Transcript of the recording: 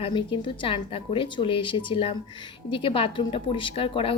আমি কিন্তু চানটা করে চলে এসেছিলাম। এদিকে বাথরুমটা পরিষ্কার করা।